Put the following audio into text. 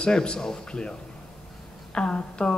Selbst aufklären. A to.